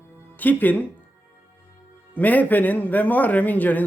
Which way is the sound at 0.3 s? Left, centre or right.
Left.